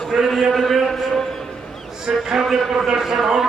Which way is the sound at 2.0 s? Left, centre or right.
Centre.